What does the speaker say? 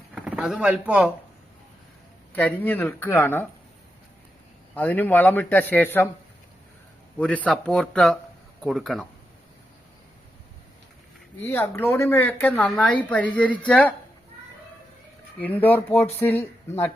അതും അല്പം ചരിഞ്ഞു നിൽക്കുകയാണ്. അതിനും വളമിട്ട ശേഷം ഒരു സപ്പോർട്ട് കൊടുക്കണം. ഈ അഗ്ലോണിമയൊക്കെ നന്നായി പരിചരിച്ച് ഇൻഡോർ പോട്ട്സിൽ.